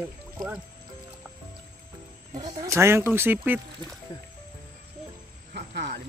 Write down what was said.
Sayang tong sipit.